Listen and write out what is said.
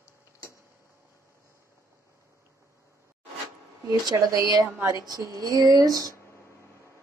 ये चढ़ गई है हमारी खीर।